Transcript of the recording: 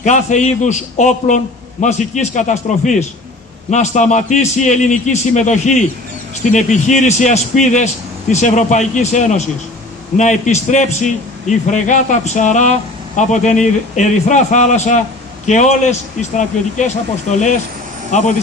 Κάθε είδους όπλων μαζικής καταστροφής. Να σταματήσει η ελληνική συμμετοχή στην επιχείρηση Ασπίδες της Ευρωπαϊκής Ένωσης. Να επιστρέψει η φρεγάτα Ψαρά από την Ερυθρά Θάλασσα και όλες οι στρατιωτικές αποστολές από τις